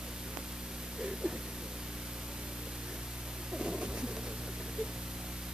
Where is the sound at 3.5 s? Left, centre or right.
Right.